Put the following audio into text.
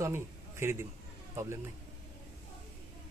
আমি ফিরে দিব, প্রবলেম নেই।